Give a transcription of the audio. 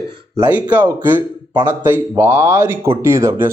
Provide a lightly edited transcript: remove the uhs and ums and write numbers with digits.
லைக்காவுக்கு பணத்தை வாரி கொட்டியது அப்படின்னு.